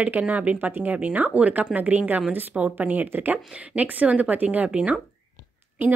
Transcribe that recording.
என்ன அப்படின்னு பார்த்தீங்க அப்படின்னா ஒரு கப் நான் க்ரீன் கிராம் வந்து ஸ்ப்ரவுட் பண்ணி எடுத்திருக்கேன். நெக்ஸ்ட் வந்து பார்த்தீங்க அப்படின்னா இந்த